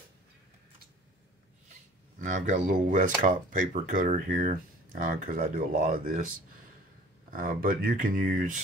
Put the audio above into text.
Now I've got a little Westcott paper cutter here because I do a lot of this. But you can use